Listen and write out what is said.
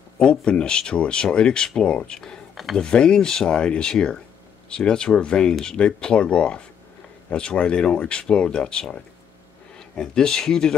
openness to it, so it explodes. The vane side is here. See, that's where vanes, they plug off. That's why they don't explode that side. And this heated